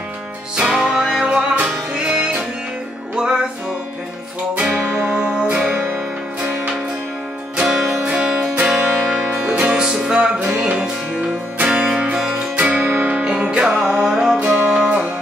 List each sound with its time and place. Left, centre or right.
0.6 s music: centre
5.0 s music: right
5.4 s music: centre
7.6 s music: centre
8.0 s music: right
12.8 s music: right
13.1 s music: centre